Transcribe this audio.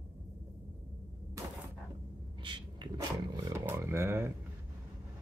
Go gently along that.